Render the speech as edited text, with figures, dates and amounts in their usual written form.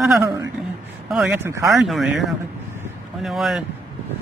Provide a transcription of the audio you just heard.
Oh, I got some cars over here. I wonder what.